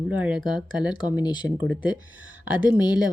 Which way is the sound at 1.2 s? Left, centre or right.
Centre.